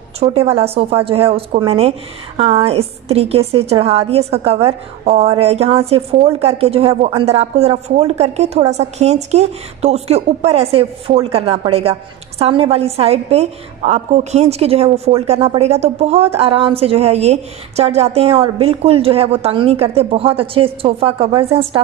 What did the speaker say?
छोटे वाला सोफ़ा जो है उसको मैंने इस तरीके से चढ़ा दिया इसका कवर, और यहाँ से फ़ोल्ड करके जो है वो अंदर आपको ज़रा फ़ोल्ड करके थोड़ा सा खींच के तो उसके ऊपर ऐसे फ़ोल्ड करना पड़ेगा, सामने वाली साइड पे आपको खींच के जो है वो फ़ोल्ड करना पड़ेगा। तो बहुत आराम से जो है ये चढ़ जाते हैं और बिल्कुल जो है वो तंग नहीं करते। बहुत अच्छे सोफ़ा कवर्स हैं, स्टफ।